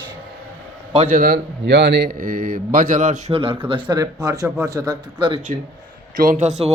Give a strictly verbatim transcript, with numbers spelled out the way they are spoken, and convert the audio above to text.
Bacadan yani e, bacalar şöyle arkadaşlar, hep parça parça taktıkları için contası.